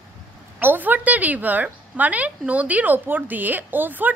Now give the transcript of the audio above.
Over the river মানে নদীর ওপর দিয়ে, ওভার।